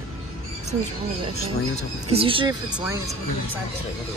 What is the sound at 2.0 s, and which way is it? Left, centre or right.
Speech, centre.